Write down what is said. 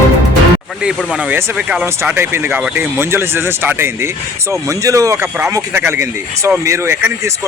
చెప్పండి, ఇప్పుడు మనం వేసవి కాలం స్టార్ట్ అయిపోయింది కాబట్టి ముంజల సీజన్ స్టార్ట్ అయింది. సో ముంజలు ఒక ప్రాముఖ్యత కలిగింది. సో మీరు ఎక్కడి నుంచి?